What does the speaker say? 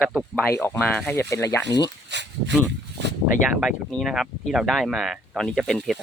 กระตุกใบออกมาให้จะเป็นระยะนี้ นี่ ระยะใบชุดนี้นะครับ ที่เราได้มาตอนนี้จะเป็นเพ